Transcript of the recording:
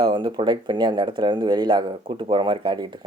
வந்து ப்ரொடெக்ட் பண்ணி அந்த இடத்துல இருந்து வெளியில் கூட்டு போகிற மாதிரி காட்டிகிட்டு இருக்காங்க.